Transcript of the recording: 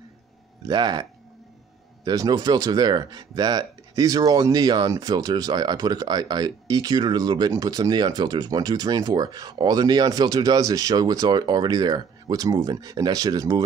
That, there's no filter there. These are all neon filters. I EQ'd it a little bit and put some neon filters. 1, 2, 3, and 4. All the neon filter does is show what's already there, what's moving. And that shit is moving.